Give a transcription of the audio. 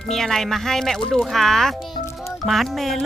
มีอะไรมาให้แม่อุดดูคะ มาร์ชเมล